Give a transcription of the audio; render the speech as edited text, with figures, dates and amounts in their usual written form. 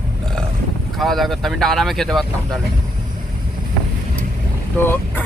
খাওয়া দাওয়া করতাম, একটু আরামে খেতে পারতাম তাহলে। তো।